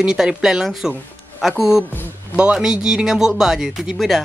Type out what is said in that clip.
Ni tak ada plan langsung. Aku bawa Maggi dengan Volt Bar je. Tiba-tiba dah.